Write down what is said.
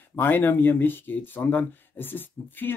Meiner, mir, mich geht, sondern es ist viel